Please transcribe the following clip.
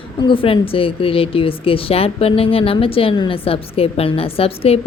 உங்கள் ஃப்ரெண்ட்ஸுக்கு ரிலேட்டிவ்ஸ்க்கு ஷேர் பண்ணுங்கள். நம்ம சேனலை சப்ஸ்கிரைப் பண்ணலாம் சப்ஸ்கிரைப்.